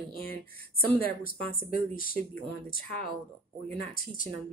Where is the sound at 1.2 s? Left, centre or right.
Left.